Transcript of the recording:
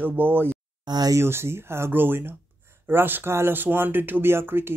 Boy. You see, growing up, Ras Carlos wanted to be a cricketer.